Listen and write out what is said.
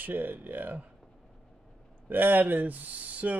Shit, yeah. That is so.